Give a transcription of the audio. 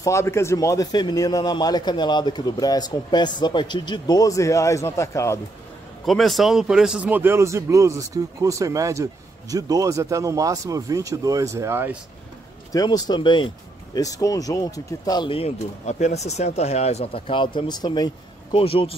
Fábricas de moda feminina na malha canelada aqui do Brás, com peças a partir de R$ 12 no atacado. Começando por esses modelos de blusas que custam em média de 12 até no máximo R$ 22. Temos também esse conjunto que está lindo, apenas R$ 60 no atacado. Temos também conjuntos